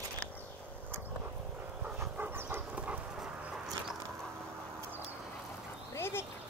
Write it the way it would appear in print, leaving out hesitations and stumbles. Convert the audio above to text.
Breathing.